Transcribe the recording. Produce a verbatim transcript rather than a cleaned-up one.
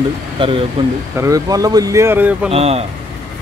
കറിവേപ്പുണ്ട്. കറിവേപ്പ് നല്ല വലിയ കറിവേപ്പല്ല. ആ.